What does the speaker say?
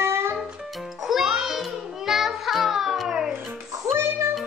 Queen of Hearts. Queen of